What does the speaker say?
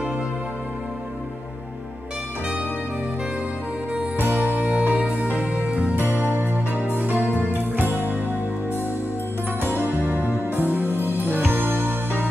(no speech)